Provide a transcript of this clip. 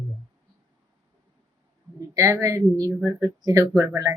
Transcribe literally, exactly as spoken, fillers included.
এটা এবার নির্ভর করছে উপরওয়ালা।